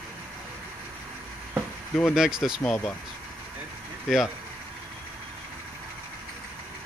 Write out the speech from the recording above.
Do it next to small box. Yeah.